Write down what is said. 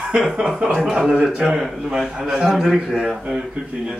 완전 달라졌죠? 네, 좀 많이 달라졌 사람들이 그래요. 네, 그렇게 얘기하시죠.